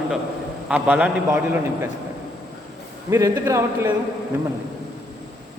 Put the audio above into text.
ఆ బలాన్ని బాడీలో నింపేస్తాడు. మీరు ఎందుకు రావట్లేదు? మిమ్మల్ని.